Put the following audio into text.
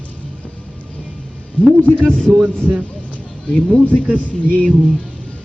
Музика сонця і музика снігу.